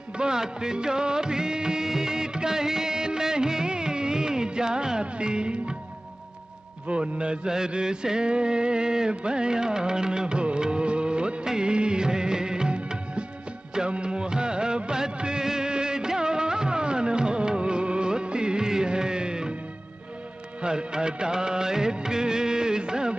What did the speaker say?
बात जो भी कही नहीं जाती वो नजर से बयान होती है। जब मोहब्बत जवान होती है, हर अदा एक।